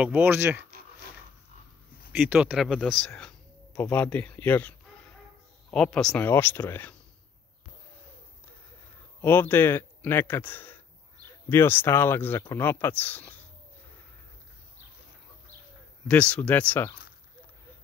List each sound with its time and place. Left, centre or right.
0.0 s speech: right
2.1 s speech: right
2.5 s speech: centre
3.2 s speech: centre
5.7 s speech: centre
6.2 s speech: left
9.2 s speech: left
16.1 s speech: centre